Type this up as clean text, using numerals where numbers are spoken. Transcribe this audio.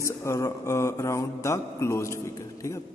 Around the closed figure, ठीक है।